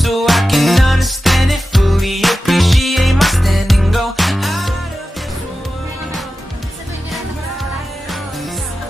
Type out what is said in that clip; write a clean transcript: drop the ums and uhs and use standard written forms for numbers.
So I can understand it fully, appreciate my standing, go out of this world.